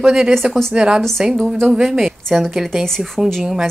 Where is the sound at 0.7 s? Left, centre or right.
Centre.